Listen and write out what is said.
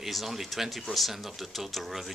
Is only 20% of the total revenue.